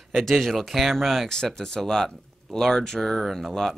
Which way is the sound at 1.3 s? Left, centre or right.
Centre.